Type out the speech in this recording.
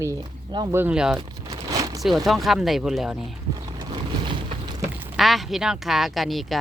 ลองเบิ่งแล้ว ซื้อทองคำได้พุ่นแล้วนี่ อ่ะพี่น้องขากันนี่กะ